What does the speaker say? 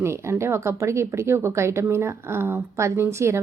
అంటే ఒకప్పటికి ఇప్పటికీ ఒక్కొక్క ఐటమ్ మీద 10 నుంచి 20.